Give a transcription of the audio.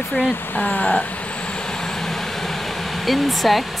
Different insects.